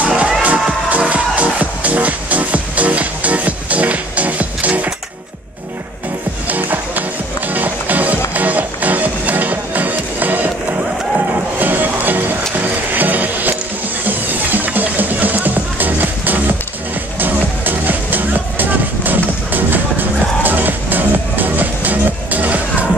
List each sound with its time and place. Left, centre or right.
0.0 s music: right
6.4 s music: right